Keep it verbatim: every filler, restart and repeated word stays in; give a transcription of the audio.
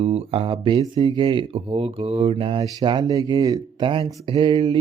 ಆ ಬೇಸಿಗೆ, ಹೋಗೋಣ ಶಾಲೆಗೆ, thanks ಹೇಳಿ.